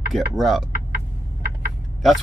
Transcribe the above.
Get route. That's